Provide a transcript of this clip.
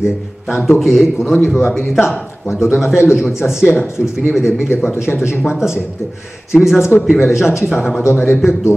Tanto che, con ogni probabilità, quando Donatello giunse a Siena sul finire del 1457, si mise a scolpire la già citata Madonna del Perdono.